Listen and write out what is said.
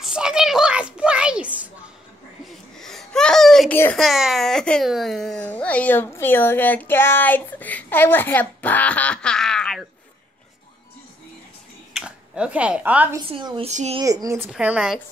Second last place! Oh my god! I don't feel good, guys. I want a bar. Okay, obviously Luigi needs a Paramax.